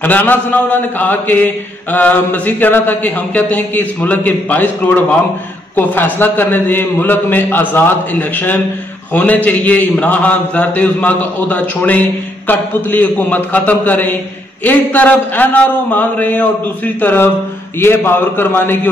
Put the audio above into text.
राना सनाउल्लाह ने कहा कि मज़ीद कहना था कि हम कहते हैं कि इस मुल्क के 22 करोड़ अवाम को फैसला करने दें, मुल्क में आज़ाद इलेक्शन होने चाहिए, इमरान खान वज़ारत उज़्मा का ओहदा छोड़ें, कठपुतली हुकूमत ख़त्म करें। एक तरफ NRO मांग रहे हैं और दूसरी तरफ ये बावर करवाने की।